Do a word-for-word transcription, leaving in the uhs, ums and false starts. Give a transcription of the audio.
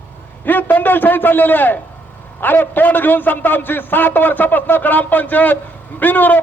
ही दंडेलशाही चाललेली आहे. अरे, तोंड घेऊन सांगता, आमची सात वर्षापासून ग्रामपंचायत बिनविरोध.